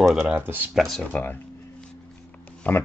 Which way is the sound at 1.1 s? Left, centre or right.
Left.